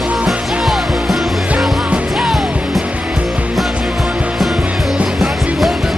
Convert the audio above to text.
I got you under my wheel.